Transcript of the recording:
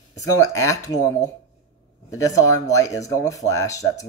It's going to act normal. The disarm light is going to flash. That's